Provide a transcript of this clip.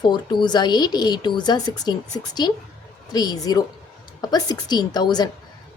4 2 are 8, 8 2 are 16, 16 3 0. அப்போ 16,000.